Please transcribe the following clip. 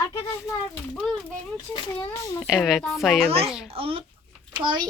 Arkadaşlar, bu benim için sayılır mı? Evet, Sonradan sayılır. Onu koy.